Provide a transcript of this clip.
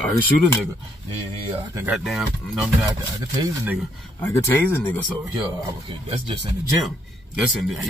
I can shoot a nigga. Yeah, I can goddamn, you know what I mean? I can tase a nigga. I can tase a nigga. So yeah, that's just in the gym. That's in the.